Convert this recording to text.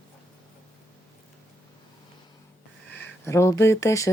Роби те, що.